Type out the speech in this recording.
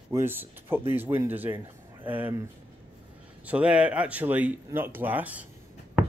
Was to put these windows in. So they're actually not glass.